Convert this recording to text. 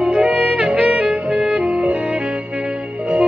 (no speech)